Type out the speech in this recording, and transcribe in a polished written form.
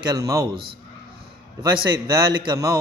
Al-mawz. If I say dhalika.